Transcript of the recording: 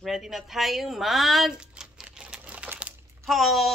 Ready na tayong mag haul.